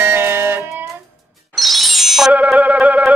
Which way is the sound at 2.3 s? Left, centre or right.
Centre.